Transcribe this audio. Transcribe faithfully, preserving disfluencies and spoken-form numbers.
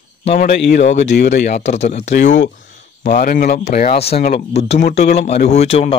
നമ്മുടെ ഈ ലോക ജീവിത യാത്രത്തിൽ എത്രയോ ഭാരങ്ങളും പ്രയാസങ്ങളും ബുദ്ധിമുട്ടുകളും അനുഭവിച്ചുകൊണ്ടാണ്.